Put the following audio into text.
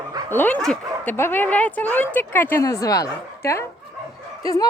Лунтик? Тебе, виявляється, Лунтик Катя назвала. Так? Ти знову.